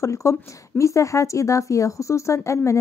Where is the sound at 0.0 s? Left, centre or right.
Left.